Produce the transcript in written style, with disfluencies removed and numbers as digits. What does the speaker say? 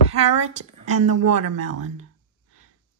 Parrot and the Watermelon.